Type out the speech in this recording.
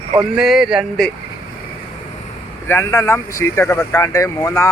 1, 2, രണ്ടെണ്ണം ഷീറ്റൊക്കെ വെക്കാണ്ട്.